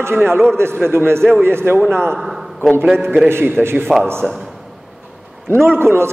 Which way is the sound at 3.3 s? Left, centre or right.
Right.